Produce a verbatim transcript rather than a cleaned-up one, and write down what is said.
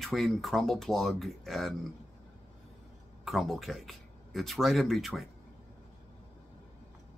Between Crumbl Plug and Crumbl Cake. It's right in between.